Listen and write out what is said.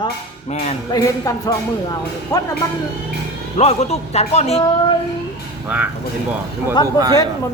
ແມ່ນ. ໄປເຫັນກັນສອງມື້ເອົາ ຄົນນະມັນ 100 ກວ່າຕຸກ ຈານກ້ອນອີກ. ໂອ້ຍ ມາ ເຫັນບໍ່ ເຫັນບໍ່ 1,000 ເປີເຊັນ.